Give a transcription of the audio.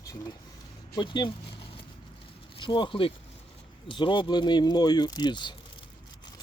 Потім чохлик зроблений мною із.